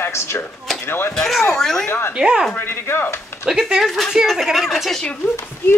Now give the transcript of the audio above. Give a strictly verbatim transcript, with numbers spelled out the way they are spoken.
Texture. You know what? That's Get out, it. Really? We're done. Yeah. We're ready to go. Look at, there's the tears. I gotta get the tissue.